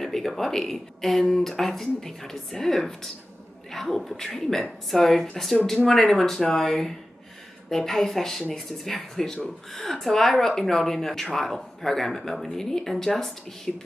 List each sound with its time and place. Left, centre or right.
0.0 s speech: centre